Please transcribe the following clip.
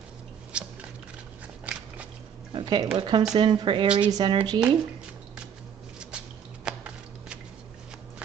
Okay, what comes in for Aries energy?